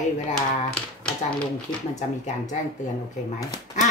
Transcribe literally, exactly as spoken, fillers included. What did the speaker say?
เวลาอาจารย์ลงคลิปมันจะมีการแจ้งเตือนโอเคไหมอ่ะ